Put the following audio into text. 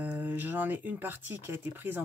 J'en ai une partie qui a été prise en